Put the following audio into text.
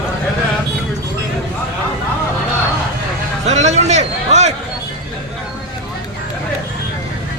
Sir ఎలా చూడండి. ఓయ్.